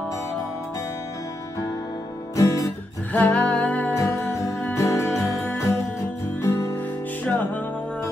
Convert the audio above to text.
海上。